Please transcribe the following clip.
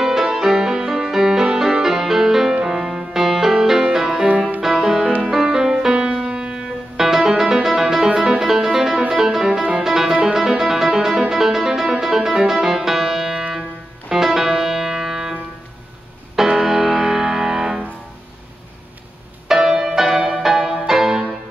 (no speech)